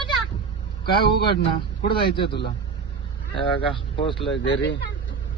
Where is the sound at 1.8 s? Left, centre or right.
Centre.